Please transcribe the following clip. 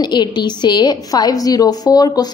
80 से 504 को।